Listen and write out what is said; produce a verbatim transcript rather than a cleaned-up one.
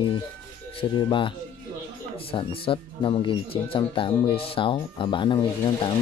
Series ba, sản xuất năm một nghìn chín trăm tám mươi sáu, à, bán năm một nghìn chín trăm tám mươi.